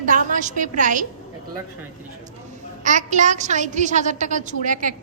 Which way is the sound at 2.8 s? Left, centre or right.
Right.